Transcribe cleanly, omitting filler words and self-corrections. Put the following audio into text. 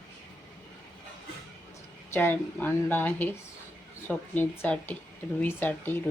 चाय मांडला आहे स्वप्नीलसाठी, रुहीसाठी.